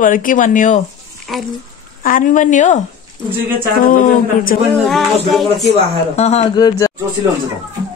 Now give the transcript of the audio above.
भएर के बन्ने हो? आर्मी। आर्मी बन्ने हो? गुड। जोसिलो हुन्छ त।